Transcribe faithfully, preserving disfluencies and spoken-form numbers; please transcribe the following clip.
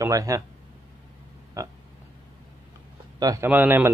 Trong đây ha. Đó. Rồi, cảm ơn anh em mình.